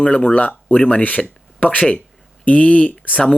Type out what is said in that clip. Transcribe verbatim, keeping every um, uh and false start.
ങ്ങളുമുള്ള ഒരു മനുഷ്യൻ. പക്ഷേ ഈ സമൂഹ.